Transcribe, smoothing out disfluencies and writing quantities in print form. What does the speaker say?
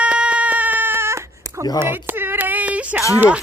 Congratulation. 기록.